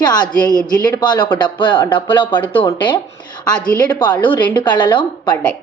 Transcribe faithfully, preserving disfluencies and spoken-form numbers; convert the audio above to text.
ఆ జిల్లెడు పాలు ఒక డప్పు డప్పులో పడుతూ ఉంటే ఆ జిల్లెడు పాలు రెండు కళ్ళలో పడ్డాయి.